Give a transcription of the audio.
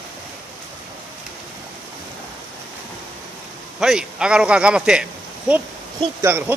はい、上がろうか、頑張って。ほっほって上がる。ほっ。